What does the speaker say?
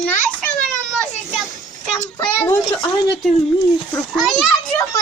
Знаєш, що вона може так там От, Аня, ти вмієш проходити. А я.